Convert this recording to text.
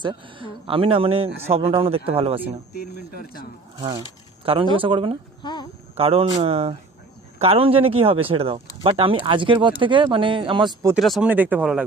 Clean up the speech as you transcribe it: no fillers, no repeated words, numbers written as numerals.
আমি না মানে স্বপ্ন টপ্ন দেখতে ভালোবাসি না। হ্যাঁ, কারণ জিজ্ঞাসা করবে না? হ্যাঁ। কারণ জেনে কি হবে ছেড়ে দাও, বাট আমি আজকের পর থেকে মানে আমার প্রতিটা সামনে দেখতে ভালো লাগবে।